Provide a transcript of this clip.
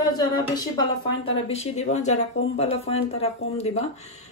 যারা বেশি ভালা পাইন তারা বেশি দিবা, যারা কম ভালা পাইন তারা কম দিবা।